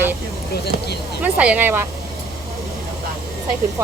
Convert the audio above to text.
ดูฉันกิน มันใส่ยังไงวะ ใส่ขึ้น